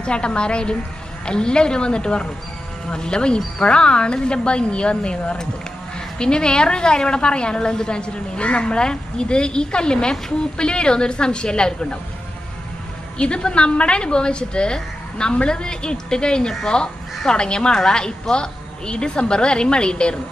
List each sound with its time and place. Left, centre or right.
0.0 s a woman's voice: left
13.2 s a woman's voice: left